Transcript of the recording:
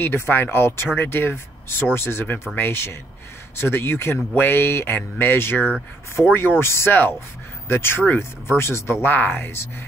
Need to find alternative sources of information so that you can weigh and measure for yourself the truth versus the lies.